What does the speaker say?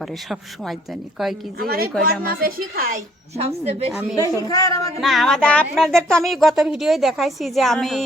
করে সব সময় জানি কয় কি যে এই কয়টা মাছ বেশি খাই সবচেয়ে বেশি। আমি না, আমাদের আপনাদের তো আমি গত ভিডিওয় দেখাইছি যে আমি।